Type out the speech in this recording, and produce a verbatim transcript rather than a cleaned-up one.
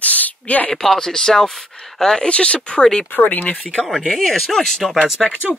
Yeah, it parks itself. Uh, it's just a pretty, pretty nifty car in here. Yeah, it's nice. It's not a bad spec at all.